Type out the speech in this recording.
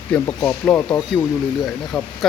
เตรียมประกอบรอต่อคิวอยู่เรื่อยๆนะครับ